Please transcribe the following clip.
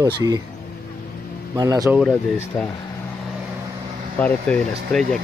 Así van las obras de esta parte de la estrella.